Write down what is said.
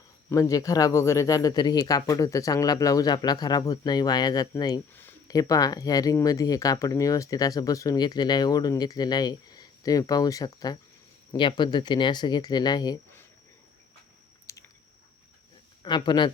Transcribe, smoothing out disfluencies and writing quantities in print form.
म्हणजे खराब वगैरे झालं तरी हे कापड होतं, चांगला ब्लाऊज आपला खराब होत नाही, वाया जात नाही. हे पहा, ह्या रिंगमध्ये हे कापड मी व्यवस्थित असं बसवून घेतलेलं आहे, ओढून घेतलेलं आहे. तुम्ही पाहू शकता या पद्धतीने असं घेतलेलं आहे. आपण.